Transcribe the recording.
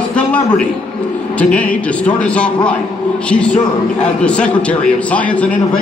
Celebrity. Today, to start us off right, she served as the Secretary of Science and Innovation.